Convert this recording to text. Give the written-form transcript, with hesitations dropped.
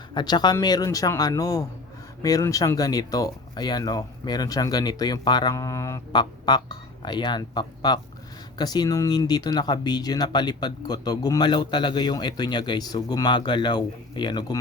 At saka meron siyang ano, meron siyang ganito. Ayan oh, meron siyang ganito, yung parang pakpak. Ayan, pakpak. Kasi nung hindi to naka-video, napalipad ko to, gumalaw talaga yung ito niya guys. So gumagalaw. Ayan oh,